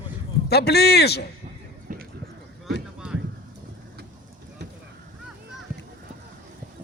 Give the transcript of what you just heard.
Да ближе!